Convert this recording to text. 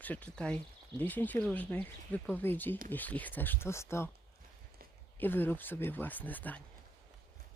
Przeczytaj 10 różnych wypowiedzi, jeśli chcesz, to 100 i wyrób sobie własne zdanie.